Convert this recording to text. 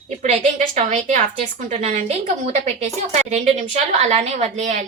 ఇప్పుడైతే ఇంకా స్టవ్ అయితే ఆఫ్ చేసుకుంటున్నానండి. ఇంకా మూత పెట్టేసి ఒక 2 నిమిషాలు అలానే వదిలేయాలి.